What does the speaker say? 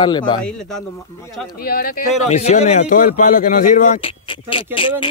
Para irle dando machaca. Misiones a todo el palo que no sirva. Pero aquí es de venir.